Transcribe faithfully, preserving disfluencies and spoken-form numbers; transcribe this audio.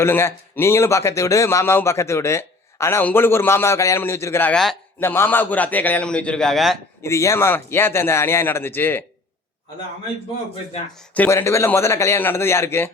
சொல்லுங்க. நீங்களும் பக்கத்து வீடு, மாமாவும் பக்கத்து வீடு. ஆனா உங்களுக்கு ஒரு மாமாவை கல்யாணம் பண்ணி வச்சிருக்காங்க, இந்த மாமாவுக்கு ஒரு அத்தையை கல்யாணம் பண்ணி வச்சிருக்காங்க. இது ஏன் மாமா, ஏன் அத்தை இந்த அநியாயம் நடந்துச்சு? அது அமைப்பும் அப்படித்தான். சரி, உங்க ரெண்டு பேர்ல முதல்ல கல்யாணம் நடந்தது யாருக்கு?